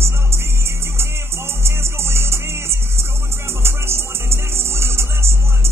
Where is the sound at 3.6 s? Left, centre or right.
Right.